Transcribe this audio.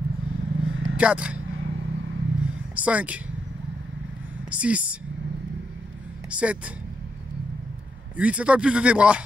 4, 5, 6, 7, 8, c'est le plus de tes bras.